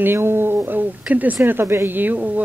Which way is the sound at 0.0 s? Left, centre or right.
Right.